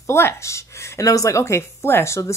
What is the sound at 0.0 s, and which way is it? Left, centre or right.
A woman's voice, left.